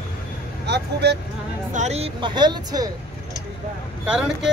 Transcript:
આ ખૂબ એક સારી પહેલ છે, કારણ કે